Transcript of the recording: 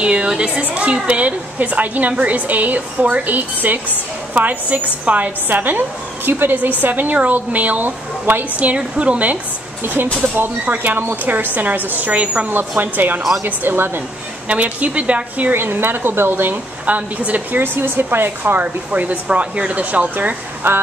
This is Cupid. His ID number is A4865657. Cupid is a 7-year-old male white standard poodle mix. He came to the Baldwin Park Animal Care Center as a stray from La Puente on August 11th. Now we have Cupid back here in the medical building because it appears he was hit by a car before he was brought here to the shelter.